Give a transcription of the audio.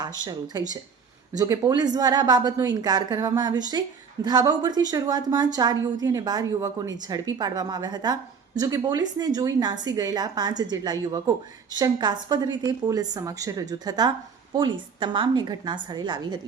શરૂ થઈ છે. જો કે પોલીસ દ્વારા આ બાબતનો ઇનકાર કરવામાં આવ્યો છે. ધાબા ઉપરથી શરૂઆતમાં ચાર યુવતી અને 12 યુવકોને ઝડપી પાડવામાં આવ્યા હતા. જો કે પોલીસને જોઈ નાસી ગયેલા પાંચ જેટલા યુવકો શંકાસ્પદ રીતે પોલીસ સમક્ષ રજૂ થતા પોલીસ તમામને ઘટના સ્થળે લાવી હતી.